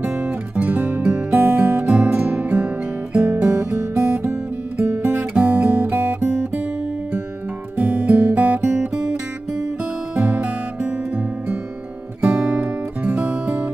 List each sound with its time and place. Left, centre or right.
0.0 s guitar: right
1.3 s music: right
3.4 s guitar: right
4.8 s music: right
5.3 s guitar: right
7.7 s music: right
8.1 s guitar: right
10.1 s music: right
12.5 s music: right